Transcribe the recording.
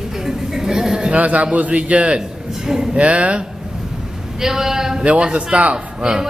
No, Sabu's region. Yeah. There was a staff. There.